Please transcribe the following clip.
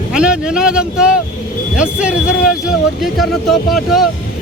అనే నినాదంతో ఎస్సీ రిజర్వేషన్ల వర్గీకరణతో పాటు.